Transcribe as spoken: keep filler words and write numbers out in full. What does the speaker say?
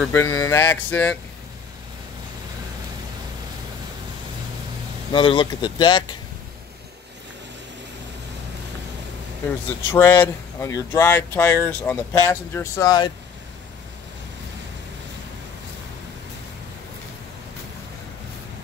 Been in an accident. Another look at the deck. There's the tread on your drive tires on the passenger side.